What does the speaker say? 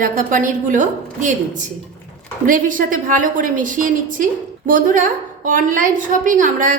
রাখা পনিরগুলো দিয়ে দিচ্ছি। গ্রেভির সাথে ভালো করে মিশিয়ে নিচ্ছি। বন্ধুরা, অনলাইন শপিং আমরা